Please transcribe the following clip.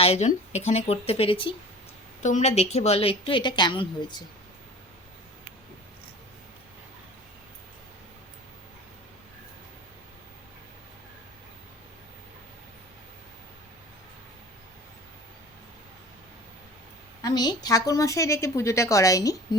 আয়োজন এখানে করতে পেরেছি। তোমরা দেখে বলো একটু এটা কেমন হয়েছে। আমি ঠাকুরমশাই ডেকে পুজোটা করাইনি।